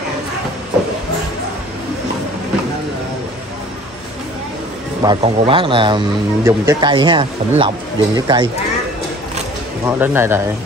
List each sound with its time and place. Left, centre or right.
5.0 s speech: centre
9.8 s speech: centre